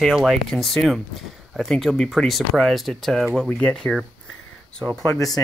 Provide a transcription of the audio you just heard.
Taillight consume? I think you'll be pretty surprised at what we get here. So I'll plug this in.